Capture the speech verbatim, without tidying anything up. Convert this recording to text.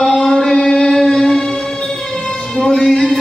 চলি।